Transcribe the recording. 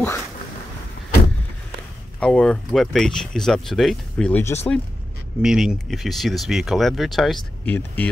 Our webpage is up to date religiously, meaning if you see this vehicle advertised, it is.